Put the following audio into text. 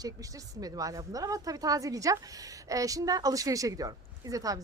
Çekmiştir, silmedim hala bunları ama tabii tazeleyeceğim. Şimdi ben alışverişe gidiyorum. İzzet abi.